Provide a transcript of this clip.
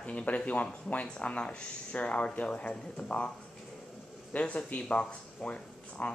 Opinion, but if you want points, I'm not sure I would go ahead and hit the box. There's a few box points on.